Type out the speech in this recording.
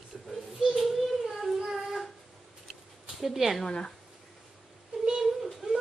C'est bien, Lola.